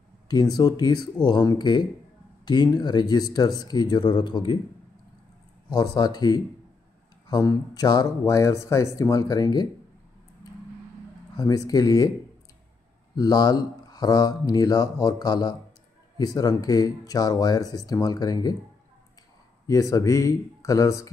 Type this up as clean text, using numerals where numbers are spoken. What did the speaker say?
330 ohm के 3 registers की ज़रूरत होगी और साथ ही हम 4 वायर्स का इस्तेमाल करेंगे। हम इसके लिए लाल, हरा, नीला और काला इस रंग के 4 वायर्स इस्तेमाल करेंगे। ये सभी कलर्स।